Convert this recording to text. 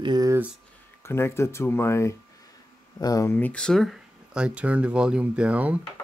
Is connected to my mixer. I turn the volume down.